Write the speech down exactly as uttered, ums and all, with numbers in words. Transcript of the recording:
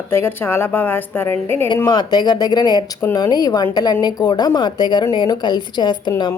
అత్తయ్య గారు చాలా బాగా వేస్తారండి. నేను మా అత్తయ్య గారి దగ్గర నేర్చుకున్నాను. ఈ వంటలన్నీ కూడా మా అత్తయ్య గారు నేను కలిసి చేస్తున్నాము.